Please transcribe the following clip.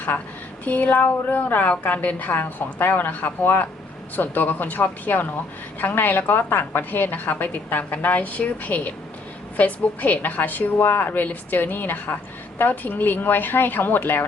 ค่ะที่เล่าเรื่องราวการเดินทางของแต้วนะคะ เพราะว่าส่วนตัวเป็นคนชอบเที่ยวเนาะทั้งในแล้วก็ต่างประเทศนะคะ ไปติดตามกันได้ชื่อเพจ Facebook Page นะคะ ชื่อว่า Relief's Journey นะคะ แต้วทิ้งลิงก์ไว้ให้ทั้งหมดแล้ว